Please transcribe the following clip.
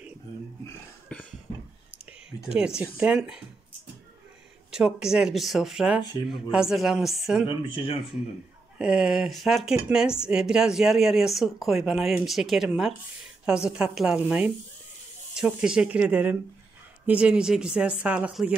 Bir tane Gerçekten çok güzel bir sofra şey mi koyayım? hazırlamışsın. Şundan mı içeceğim şundan? Fark etmez. Biraz yarı yarıya su koy bana. Benim şekerim var. Fazla tatlı almayayım. Çok teşekkür ederim. Nice nice güzel, sağlıklı.